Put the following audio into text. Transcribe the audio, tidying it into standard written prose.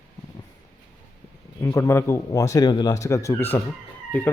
ఇంకోటి మనకు wash area ఉంది, లాస్ట్కి అది చూపిస్తాను. ఇక్కడ.